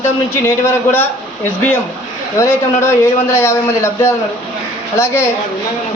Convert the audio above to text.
నుంచి నేటి వరకు కూడా ఎస్బీఎం ఎవరైతే ఉన్నాడో 750 మంది లబ్ధిదారులు ఉన్నారు. అలాగే.